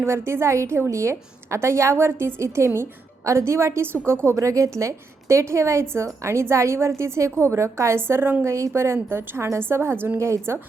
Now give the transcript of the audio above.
वरती जाळी ठेवली आहे. आता यावरतीच इथे मी अर्धी वाटी सुकं खोबरं घेतलंय, ते ठेवायचं आणि जाळीवरतीच हे खोबरं काळसर रंग येईपर्यंत छान असं भाजून घ्यायचं.